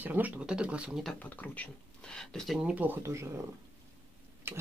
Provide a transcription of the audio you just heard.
Все равно, что вот этот глаз, он не так подкручен. То есть они неплохо тоже.